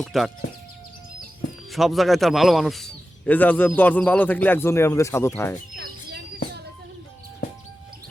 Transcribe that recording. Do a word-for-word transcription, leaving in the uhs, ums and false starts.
টুকটাক সব জায়গায় তার ভালো মানুষ, এই যে দশজন ভালো থাকলে একজন এর মধ্যে সাধু থাকে।